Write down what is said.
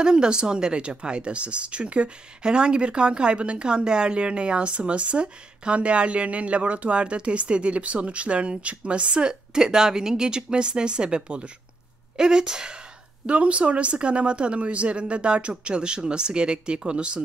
Tanım da son derece faydasız. Çünkü herhangi bir kan kaybının kan değerlerine yansıması, kan değerlerinin laboratuvarda test edilip sonuçlarının çıkması tedavinin gecikmesine sebep olur. Evet, doğum sonrası kanama tanımı üzerinde daha çok çalışılması gerektiği konusunda.